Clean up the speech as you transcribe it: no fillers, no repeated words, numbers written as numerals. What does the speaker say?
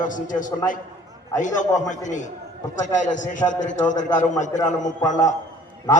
చేసుకున్నాయి. ఐదో బహుమతిని పుచ్చకాయల శేషాద్రి చౌదరి గారు, మద్దిరాల ముప్పాళ్ళ.